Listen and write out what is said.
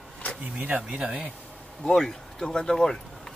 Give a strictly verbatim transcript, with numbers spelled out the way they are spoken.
Y mira, mira, ve. Gol, estoy jugando gol.